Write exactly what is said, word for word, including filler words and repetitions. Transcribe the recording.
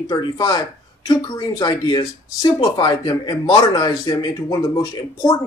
thirty-five, took Karim's ideas, simplified them, and modernized them into one of the most important